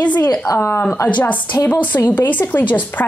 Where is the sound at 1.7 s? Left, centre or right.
Left.